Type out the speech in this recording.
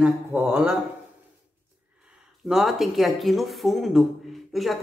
Na cola. Notem que aqui no fundo eu já